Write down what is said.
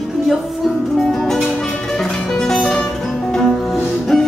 Me afundo.